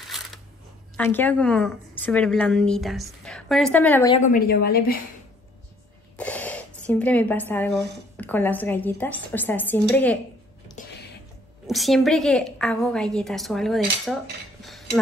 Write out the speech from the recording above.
Han quedado como súper blanditas. Bueno, esta me la voy a comer yo, ¿vale? Pero siempre me pasa algo con las galletas. O sea, siempre que hago galletas o algo de esto, me